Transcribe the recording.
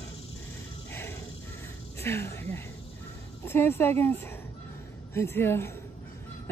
So I got 10 seconds until